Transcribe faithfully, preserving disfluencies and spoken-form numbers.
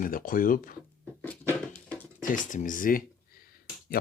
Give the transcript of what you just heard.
De koyup testimizi.